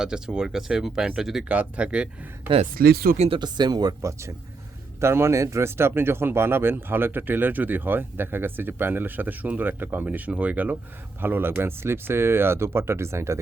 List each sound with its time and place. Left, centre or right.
0.0 s speech: centre
3.3 s speech: right
4.0 s speech: right